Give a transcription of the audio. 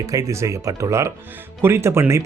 கைது செய்யப்பட்டுள்ளார். குறித்த பெண்ணை